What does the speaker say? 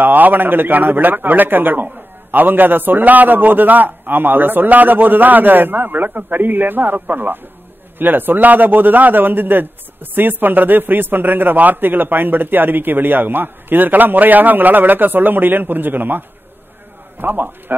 ஆவணங்களுக்கான விளக்கங்கள் அவங்க அதை சொல்லாத போதுதான். ஆமா, அதை சொல்லாத போதுதான் அதை விளக்கம் சரியில்லைன்னா அரெஸ்ட் பண்ணலாம். இல்ல, சொல்லாத போதுதான் அதை வந்து இந்த சீஸ் பண்றது, ஃப்ரீஸ் பண்றேங்கிற வார்த்தைகளை பயன்படுத்தி அறிவிக்கை வெளியாகுமா? இதற்கெல்லாம் முறையாக அவங்களால விளக்கம் சொல்ல முடியலன்னு புரிஞ்சுக்கணுமா? ஆமா.